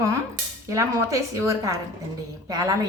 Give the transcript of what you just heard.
ఇలా మూత వేసి ఊరు కారండి పేలాలు.